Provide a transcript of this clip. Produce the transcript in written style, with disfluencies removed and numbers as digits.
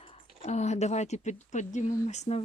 Давайте підіймемось.